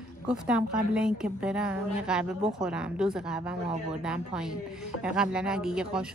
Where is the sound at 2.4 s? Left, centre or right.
Right.